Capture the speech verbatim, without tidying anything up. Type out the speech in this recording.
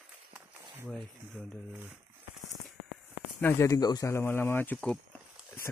Wah, brother. Nah, jadi nggak usah lama-lama, cukup.